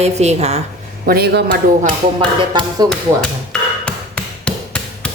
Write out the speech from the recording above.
FC ค่ะ วันนี้ก็มาดูค่ะคมบันจะตำส้มถั่วค่ะ